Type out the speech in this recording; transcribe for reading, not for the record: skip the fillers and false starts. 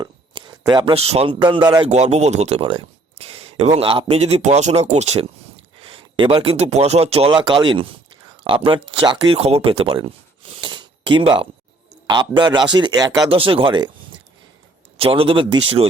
তাই আপনার সন্তান দ্বারাই গর্ববোধ হতে পারে। এবং আপনি যদি পড়াশোনা করছেন, এবার কিন্তু পড়াশোনা চলাকালীন আপনার চাকরির খবর পেতে পারেন, কিংবা আপনার রাশির একাদশে ঘরে চন্দ্রদেবের দৃষ্টি রয়েছে।